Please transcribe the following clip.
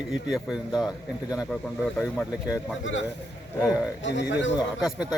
ETF ಇಂದ 8 ಜನ ಕರ್ಕೊಂಡು ಡ್ರೈವ್ ಮಾಡಲಿಕ್ಕೆ ಇದು ಮಾಡ್ತಿದ್ದೇವೆ. ಇದು ಆಕಸ್ಮಿಕ.